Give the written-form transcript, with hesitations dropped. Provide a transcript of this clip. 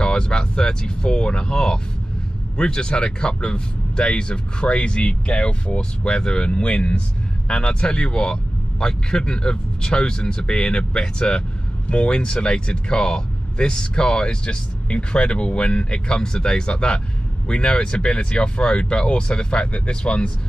Car is about 34 and a half. We've just had a couple of days of crazy gale force weather and winds, and I tell you what, I couldn't have chosen to be in a better, more insulated car. This car is just incredible when it comes to days like that. We know its ability off-road, but also the fact that this one's